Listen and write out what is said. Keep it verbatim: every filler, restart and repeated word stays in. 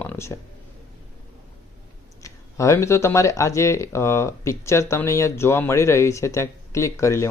છે. હવે મિત્રો, તમારે આ જે પિક્ચર તમને અહીંયા જોવા મળી રહી છે ત્યાં ક્લિક કરી લેવાનું.